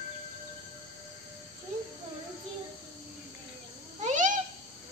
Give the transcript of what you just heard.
अरे।